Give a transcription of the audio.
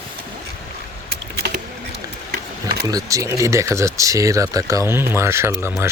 অনেকগুলো চিংড়ি দেখা যাচ্ছে, রাতাকাউন, মাশাল্লাহ।